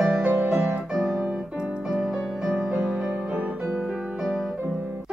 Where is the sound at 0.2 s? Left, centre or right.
Right.